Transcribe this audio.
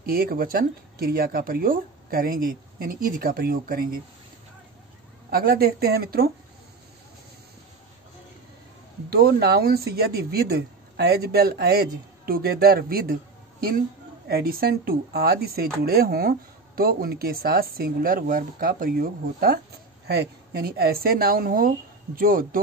एक वचन क्रिया का प्रयोग करेंगे, यानी इज का प्रयोग करेंगे। अगला देखते हैं मित्रों, दो नाउन्स यदि with, as well as, together with, in addition to आदि से जुड़े हों तो उनके साथ सिंगुलर वर्ब का प्रयोग होता है। यानी ऐसे नाउन हो जो दो